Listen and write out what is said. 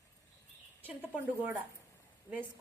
చింతపండు కూడా వేసుకు.